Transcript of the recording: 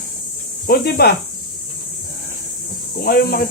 Konti pa. Kung ayaw makita.